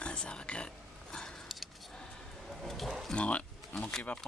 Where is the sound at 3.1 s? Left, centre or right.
Left.